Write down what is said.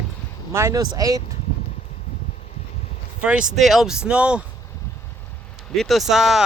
-8. First day of snow dito sa